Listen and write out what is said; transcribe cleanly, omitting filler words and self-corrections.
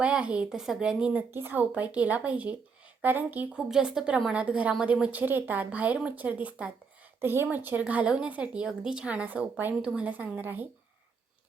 उपाय आहे तर सगळ्यांनी नक्कीच हा उपाय केला पाहिजे, कारण की खूप जास्त प्रमाणात घरामध्ये मच्छर येतात, बाहेर मच्छर दिसतात, तर हे मच्छर घालवण्यासाठी अगदी छान असा उपाय मी तुम्हाला सांगणार आहे.